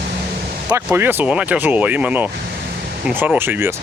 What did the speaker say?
Так, по весу вона тяжела, именно, ну, хороший вес.